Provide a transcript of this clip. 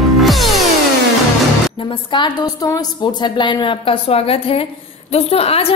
नमस्कार दोस्तों, sports helpline में आपका स्वागत है। दोस्तों आज।